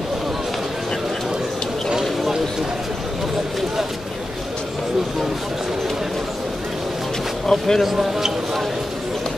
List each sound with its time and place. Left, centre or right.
1.9 s a sound: centre
7.4 s speech: centre
7.8 s speech: centre